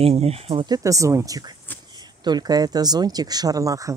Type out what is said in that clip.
Вот это зонтик. Только это зонтик шарлаховый.